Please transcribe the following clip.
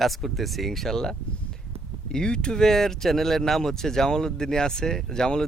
কাজ করতেছি ইনশাল্লাহ। ইউটিউবের চ্যানেলের নাম হচ্ছে জামালউদ্দিন আছে, জামাল।